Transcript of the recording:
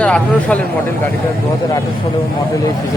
18 সালের মডেল গাড়িটা, 2018 সালের মডেল এই।